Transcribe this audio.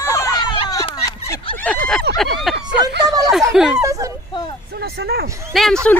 सुन तो वाला सुनो सुनो। नहीं, हम सुन।